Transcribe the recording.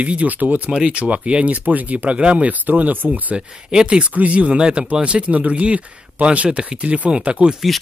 Видео, что вот смотри, чувак, я не использую никакие программы, встроена функция. Это эксклюзивно на этом планшете, на других планшетах и телефонах такой фишки.